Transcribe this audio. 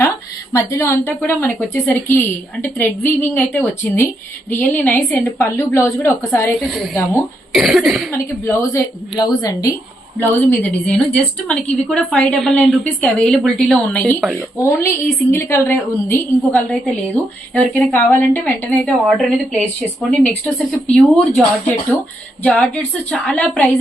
మధ్యలో అంతా కూడా మనకు వచ్చేసరికి అంటే థ్రెడ్ వీవింగ్ అయితే వచ్చింది. Really nice. And పళ్ళు, బ్లౌజ్ కూడా ఒక్కసారి అయితే చూద్దాము. వచ్చేసరికి మనకి బ్లౌజ్ అండి. బ్లౌజ్ మీద డిజైన్. జస్ట్ మనకి ఇవి కూడా ₹599 కి అవైలబిలిటీలో ఉన్నాయి. పళ్ళు. ఓన్లీ ఈ సింగిల్ కలర్ ఉంది, ఇంకో కలర్ అయితే లేదు. ఎవరికైనా కావాలంటే వెంటనే అయితే ఆర్డర్ అనేది ప్లేస్ చేసుకోండి. నెక్స్ట్ వచ్చేసరికి pure georgette. Georgettes చాలా ప్రైస్.